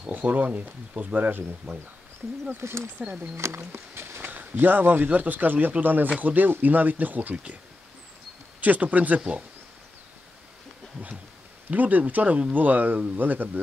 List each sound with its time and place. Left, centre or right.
0.0 s speech: right
2.5 s speech: right
3.0 s speech: centre
3.3 s music: right
4.3 s speech: right
8.5 s speech: right
11.7 s speech: right